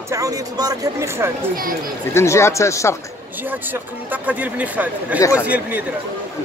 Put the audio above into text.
تعاونية البركة بني خالد. إذا جهة الشرق. جهة الشرق، المنطقة ديال بني خالد، الاحواز ديال بني درار.